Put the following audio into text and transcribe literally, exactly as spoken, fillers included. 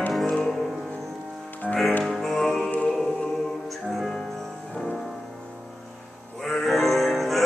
Tremble, tremble, tremble. Were you